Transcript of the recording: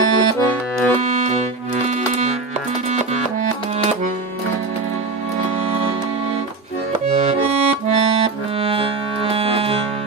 (no speech)